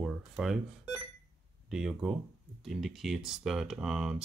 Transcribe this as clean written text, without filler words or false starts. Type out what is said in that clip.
4, 5. There you go. It indicates that